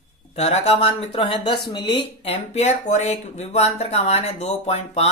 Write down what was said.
धारा का मान मित्रों है 10 मिली एम्पियर और एक विभवांतर का मान है 2.5।